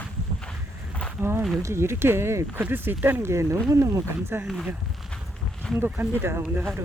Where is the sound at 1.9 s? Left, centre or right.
Right.